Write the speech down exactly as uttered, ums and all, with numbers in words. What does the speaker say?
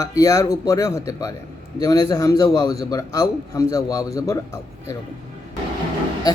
ইয়ার উপরে হতে পারে। যেমন এই যে হামজা ওয়াও জবর আউ, হামজা ওয়াও জবর আউ, এরকম।